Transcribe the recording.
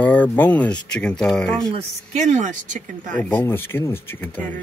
Are boneless chicken thighs. Boneless, skinless chicken thighs. Oh, boneless, skinless chicken thighs.